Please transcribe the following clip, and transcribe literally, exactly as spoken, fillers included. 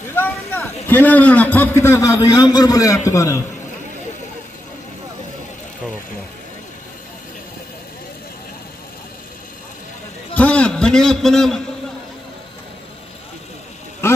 Kelaverlar, qolib ketadi, yomg'ir bo'lyapti mana. Qani, Bunyod bilan.